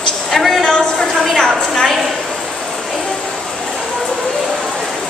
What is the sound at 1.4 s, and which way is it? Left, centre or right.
Speech, centre.